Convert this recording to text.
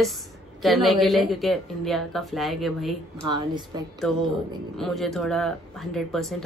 करने के लिए, क्योंकि इंडिया का फ्लैग है भाई। हाँ, रिस्पेक्ट। तो मुझे थोड़ा 100%